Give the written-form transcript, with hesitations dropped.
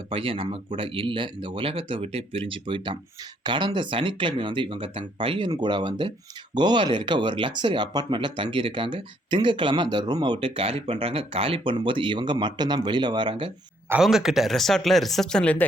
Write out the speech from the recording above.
பையன் நம்ம கூட இல்லை, இந்த உலகத்தை விட்டு பிரிஞ்சு போயிட்டான். கடந்த சனிக்கிழமை வந்து இவங்க தன் பையன் கூட வந்து கோவாவில் இருக்க ஒரு லக்ஸரி அப்பார்ட்மெண்ட்டில் தங்கியிருக்காங்க. திங்கக்கிழமை அந்த ரூமை விட்டு காலி பண்ணுறாங்க. காலி பண்ணும்போது இவங்க மட்டும்தான் வெளியில் வராங்க. அவங்க கிட்ட ரெசார்ட்டில் ரிசப்ஷன்லேருந்து.